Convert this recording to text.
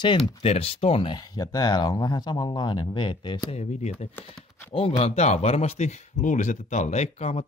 Centerstone. Ja täällä on vähän samanlainen VTC Videotape. Onkohan tää on varmasti, luulisin, että tää on leikkaamatta.